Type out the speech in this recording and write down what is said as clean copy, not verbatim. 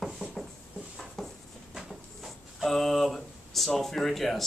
of sulfuric acid.